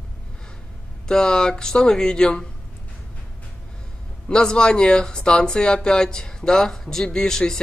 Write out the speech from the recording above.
Так, что мы видим? Название станции опять, да, GB60.